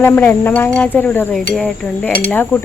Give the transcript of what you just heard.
നമ്മുടെ എണ്ണമാങ്ങാച്ചാർ ഇവിടെ റെഡി ആയിട്ടുണ്ട്. എല്ലാ കൂട്ട.